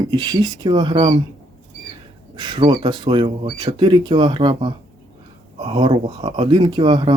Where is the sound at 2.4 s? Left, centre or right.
Centre.